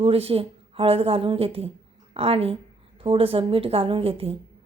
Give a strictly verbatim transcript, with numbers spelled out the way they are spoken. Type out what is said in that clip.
थोडीशी हळद घालून घेते आणि थोडंसं मीठ घालून घेते.